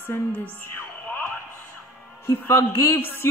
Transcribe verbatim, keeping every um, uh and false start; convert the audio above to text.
Seen this. He forgives you.